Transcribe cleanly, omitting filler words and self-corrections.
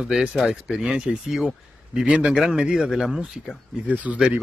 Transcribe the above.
De esa experiencia y sigo viviendo en gran medida de la música y de sus derivados.